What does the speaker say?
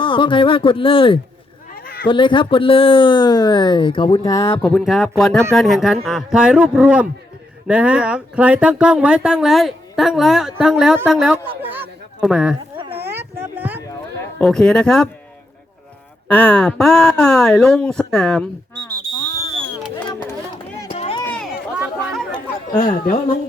กล้องใครว่างกดเลย กดเลยครับกดเลย ขอบคุณครับ ขอบคุณครับ ก่อนทำการแข่งขัน ถ่ายรูปรวมนะฮะใครตั้งกล้องไว้ตั้งแล้วตั้งแล้วตั้งแล้วตั้งแล้วเข้ามา โอเคนะครับ ป้ายลงสนาม เดี๋ยวลง